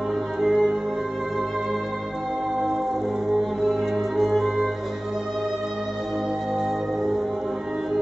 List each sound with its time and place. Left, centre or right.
0.4 s music: centre
4.2 s music: centre